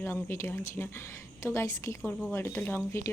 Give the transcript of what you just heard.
Long video আনছি না। তো গাইস, কী করবো বলো তো, লং ভিডিও।